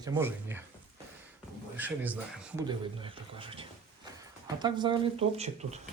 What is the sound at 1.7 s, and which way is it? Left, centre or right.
Speech, centre.